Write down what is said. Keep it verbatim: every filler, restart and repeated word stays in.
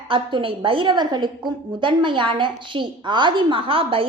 அத்துணை பைரவர்களுக்கும் முதன்மையான ஸ்ரீ ஆதி மகா.